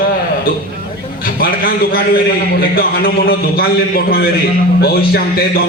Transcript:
फडकान दुकान वेरी, एकदम हानो मनो दुकान लीन बोठो वेरी, भविष्याम ते दोन।